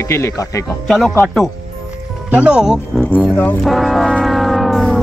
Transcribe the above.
केले काटेगा। चलो काटो, चलो।